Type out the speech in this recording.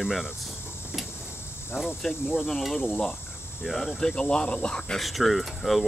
Minutes. That'll take more than a little luck. Yeah. That'll take a lot of luck. That's true.